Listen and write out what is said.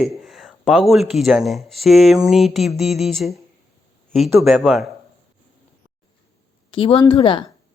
পাগল কি জানে, সে এমনিই টিপ দিয়ে দিয়েছে। এই তো ব্যাপার। কি বন্ধুরা?